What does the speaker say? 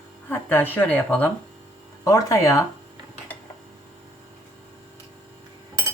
Hatta şöyle yapalım. Ortaya.